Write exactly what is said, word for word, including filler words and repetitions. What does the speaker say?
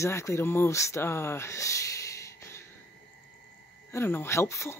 Exactly the most, uh, I don't know, helpful.